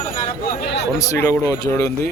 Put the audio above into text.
Friends, ఈడ కూడా ఒక జోడు ఉంది.